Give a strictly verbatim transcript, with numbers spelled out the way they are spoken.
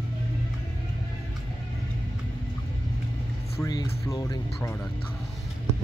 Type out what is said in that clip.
Free floating product.